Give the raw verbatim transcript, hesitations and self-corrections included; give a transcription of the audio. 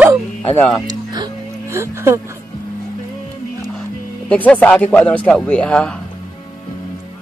Ano? Text sa akin kung ano oras ka uwi, ha?